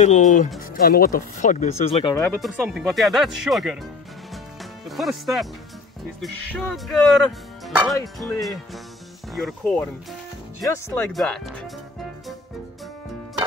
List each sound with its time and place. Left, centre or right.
0.0 s speech: centre
4.8 s speech: centre